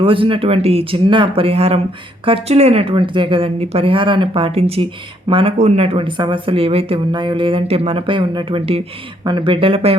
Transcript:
రోజునటువంటి ఈ చిన్న పరిహారం ఖర్చు లేనటువంటిదే కదండి. పరిహారాన్ని పాటించి మనకు ఉన్నటువంటి సమస్యలు ఏవైతే ఉన్నాయో, లేదంటే మనపై ఉన్నటువంటి మన బిడ్డలపై.